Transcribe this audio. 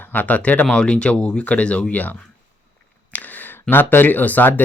आता थेट माऊलींच्या ओवीकडे जाऊया. ना तरी असाध्य.